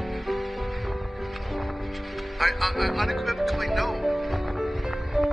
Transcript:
I unequivocally no.